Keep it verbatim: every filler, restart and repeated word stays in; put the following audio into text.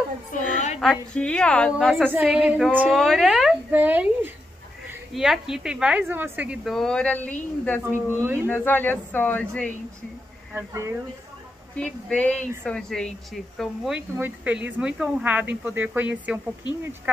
Pode. Aqui, ó, Oi, nossa gente. Seguidora. Bem. E aqui tem mais uma seguidora, lindas Oi. Meninas, olha só, gente. Adeus. Que bênção, gente. Tô muito, muito feliz, muito honrada em poder conhecer um pouquinho de cada